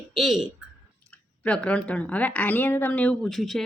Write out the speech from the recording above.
1. પ્રકરણ 3. હવે આની અંદર તમને એવું પૂછ્યું છે.